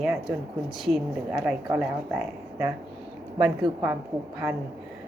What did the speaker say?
จนคุณชินหรืออะไรก็แล้วแต่นะ มันคือความผูกพัน